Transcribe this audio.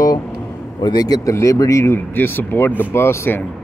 Or they get the liberty to just aboard the bus and